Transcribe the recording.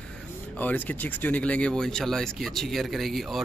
और इसके चिक्स जो निकलेंगे वो इंशाल्लाह इसकी अच्छी केयर करेगी। और।